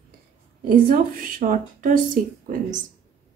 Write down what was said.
is of shorter sequence.